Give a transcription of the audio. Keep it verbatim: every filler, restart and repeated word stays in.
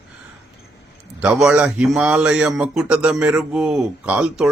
ಧವಳ ಹಿಮಾಲಯ ಮಕುಟದ ಮೆರುಗು, ಕಾಲ್ತೊಳ.